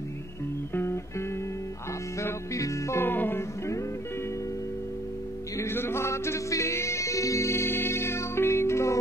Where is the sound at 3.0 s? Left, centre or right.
Left.